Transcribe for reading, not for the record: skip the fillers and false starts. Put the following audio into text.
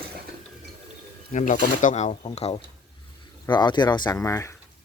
งั้นเราก็ไม่ต้องเอาของเขา เราเอาที่เราสั่งมา